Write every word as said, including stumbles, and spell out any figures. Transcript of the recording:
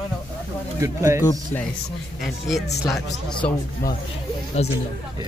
Good place. Good place, and it slaps so much, doesn't it?